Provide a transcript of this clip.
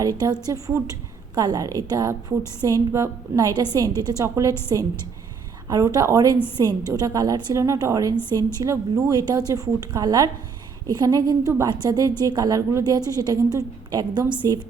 আর এটা হচ্ছে food colour, এটা ফুড সেন্ট বা না, এটা সেন্ট, এটা চকোলেট সেন্ট। আর ওটা অরেঞ্জ সেন্ট, ওটা কালার ছিল না, ওটা অরেঞ্জ সেন্ট ছিল, ব্লু। এটা হচ্ছে ফুড কালার। এখানে কিন্তু বাচ্চাদের যে কালারগুলো দেওয়া আছে সেটা কিন্তু একদম সেফ।